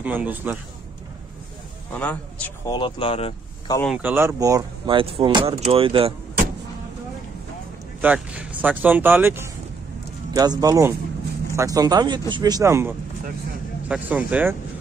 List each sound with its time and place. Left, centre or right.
0.0 s speech: centre
1.9 s speech: centre
2.7 s speech: left
3.8 s speech: centre; by 6.1 s right
8.0 s speech: centre